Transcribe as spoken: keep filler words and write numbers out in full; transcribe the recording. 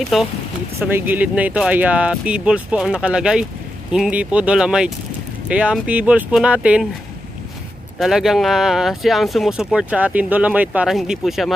Ito, dito sa may gilid na ito ay uh, pebbles po ang nakalagay, hindi po dolomite. Kaya ang pebbles po natin, talagang uh, siya ang sumusuport sa ating dolomite para hindi po siya.